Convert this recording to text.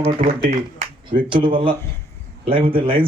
ఉన్నటువంటి వ్యక్తుల వల్ల, లేకపోతే లయన్స్.